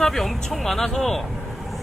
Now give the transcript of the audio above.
샵이 엄청 많아서.